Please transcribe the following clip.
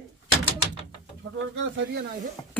छोटका सरिया ना है।